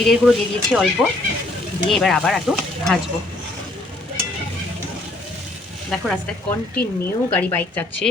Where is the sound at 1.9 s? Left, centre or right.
Centre.